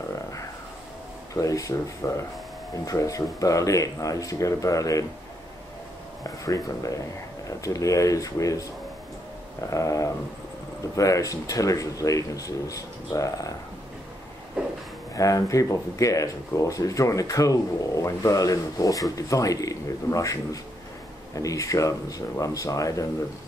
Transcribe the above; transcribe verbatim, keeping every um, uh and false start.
Uh, place of uh, interest was Berlin. I used to go to Berlin uh, frequently uh, to liaise with um, the various intelligence agencies there. And people forget, of course, it was during the Cold War when Berlin, of course, was divided with the Russians and East Germans at one side and the